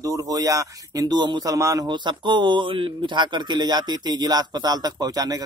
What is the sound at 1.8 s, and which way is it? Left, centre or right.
Speech, right.